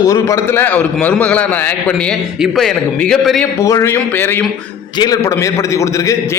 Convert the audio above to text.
ஒரு படத்தில் அவருக்கு மருமகளாக நான் ஆக்ட் பண்ணியே இப்போ எனக்கு மிகப்பெரிய புகழையும் பேரையும் ஜெயிலர் படம் ஏற்படுத்தி கொடுத்துருக்கு.